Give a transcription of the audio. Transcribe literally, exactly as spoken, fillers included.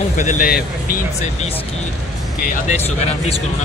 Comunque delle pinze, dischi che adesso garantiscono una